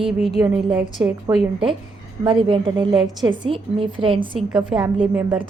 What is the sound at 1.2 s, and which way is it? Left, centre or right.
A woman's voice, right.